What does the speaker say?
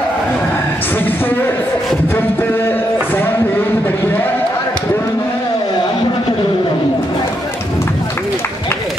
6th, 5th, 7th, 8th படிக்கிற பொண்ணுங்க அன்புடன் கேட்டுக்கொள்கிறோம்.